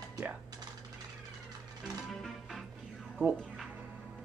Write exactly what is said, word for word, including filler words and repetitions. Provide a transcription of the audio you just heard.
Yeah. Cool.